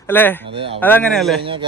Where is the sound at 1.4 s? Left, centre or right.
Centre.